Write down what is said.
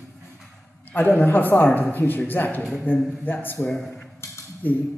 I don't know how far into the future exactly, but then that's where the